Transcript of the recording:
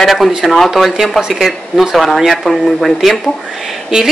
Aire acondicionado todo el tiempo, así que no se van a dañar por muy buen tiempo. Y